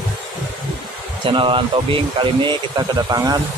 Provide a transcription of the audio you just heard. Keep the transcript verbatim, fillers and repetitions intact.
Channel Alan Tobing. Kali ini kita kedatangan.